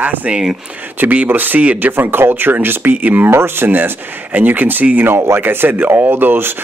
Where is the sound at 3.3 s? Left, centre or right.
Right.